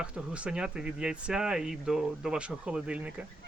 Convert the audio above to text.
Гусеняти від яйця і до вашого холодильника.